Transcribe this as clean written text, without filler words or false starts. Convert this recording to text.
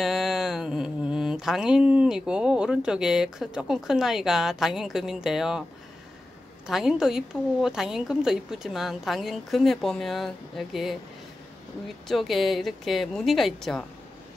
당인이고 오른쪽에 조금 큰 아이가 당인금인데요. 당인도 이쁘고 당인금도 이쁘지만 당인금에 보면 여기 위쪽에 이렇게 무늬가 있죠.